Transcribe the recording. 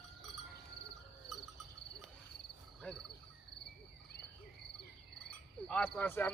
Asta înseamnă.